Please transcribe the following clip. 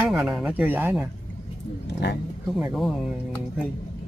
Rồi nè, nó chưa giải nè. Khúc này của thằng Thi.